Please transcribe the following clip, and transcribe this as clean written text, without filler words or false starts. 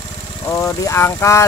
Oh, di angka